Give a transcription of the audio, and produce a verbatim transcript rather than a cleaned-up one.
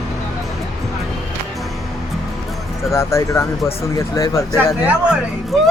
चला, आता इकडे आम्ही बसून घेतलंय प्रत्येकाने.